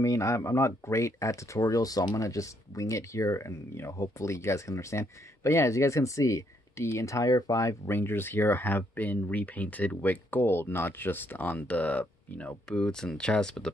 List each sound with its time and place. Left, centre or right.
0.0 s speech: left
12.6 s speech: centre